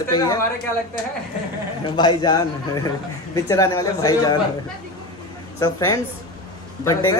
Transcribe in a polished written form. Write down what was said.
हमारे क्या लगते हैं? भाईजान, पिक्चर आने वाले भाईजान। So friends, birthday.